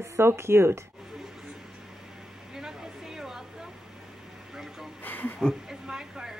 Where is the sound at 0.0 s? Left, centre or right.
Right.